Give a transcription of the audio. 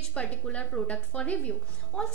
Particular product for review. Also,